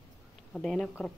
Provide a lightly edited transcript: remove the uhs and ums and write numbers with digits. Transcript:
غادي أنا.